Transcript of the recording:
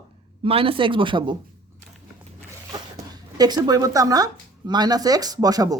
Minus x বসাবো। এক্সের পরিবর্তে আমরা মাইনাস এক্স বসাবো।